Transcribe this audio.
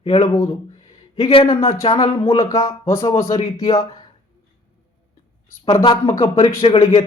ಹೇಳಬಹುದು. ಹೀಗೆ ನನ್ನ ಚಾನಲ್ ಮೂಲಕ ಹೊಸ ಹೊಸ ರೀತಿಯ ಸ್ಪರ್ಧಾತ್ಮಕ ಪರೀಕ್ಷೆಗಳಿಗೆ.